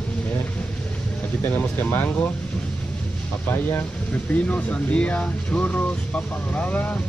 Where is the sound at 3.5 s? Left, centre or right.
Left.